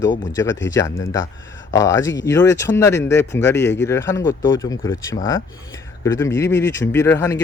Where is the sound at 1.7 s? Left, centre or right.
Centre.